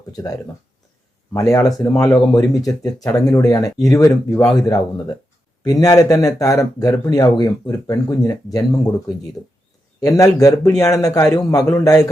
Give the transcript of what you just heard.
ഉറപ്പിച്ചതായിരുന്നു. മലയാള cinema ലോകം ഒരുമിച്ചെത്തിയ ചടങ്ങിലൂടെയാണ് ഇരുവരും വിവാഹിതരാകുന്നത്. പിന്നാലെ തന്നെ താരം ഗർഭിണിയാവുകയും ഒരു പെൺകുഞ്ഞിന് ജന്മം കൊടുക്കുകയും ചെയ്തു. എന്നാൽ ഗർഭിണിയാണെന്ന കാര്യവും മകളുണ്ടായ